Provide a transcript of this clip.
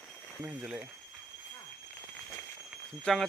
Meh jele. Simchang.